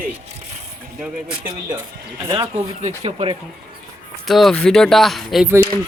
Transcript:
তো ভিডিওটা এই পর্যন্ত।